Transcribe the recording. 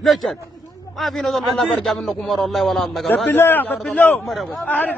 ليش ما فينا زول والله برجع منكم ورا والله ولا الله. دبلوه دبلوه. احرق.